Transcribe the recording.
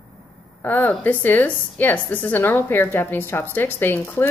Oh, this is, yes, this is a normal pair of Japanese chopsticks. They include